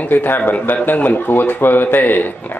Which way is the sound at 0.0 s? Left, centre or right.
Left.